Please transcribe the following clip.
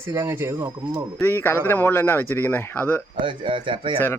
അങ്ങ് ചെയ്ത് നോക്കുന്നുള്ളൂ. ഇത് ഈ കലത്തിന്റെ മുകളിൽ എന്നാ വെച്ചിരിക്കുന്നത്? അത് ചിരട്ട.